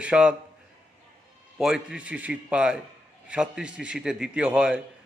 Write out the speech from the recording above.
এরশাদ 35টি seat পায়, 37টি সিটে দ্বিতীয় হয়।